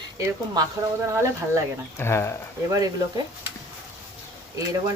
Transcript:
এরকম মাখানোর মতন হলে ভালো লাগে না। হ্যাঁ। এবার এগুলোকে এরকম।